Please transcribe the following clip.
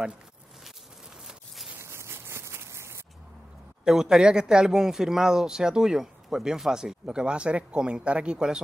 ¿Te gustaría que este álbum firmado sea tuyo? Pues bien fácil. Lo que vas a hacer es comentar aquí cuáles son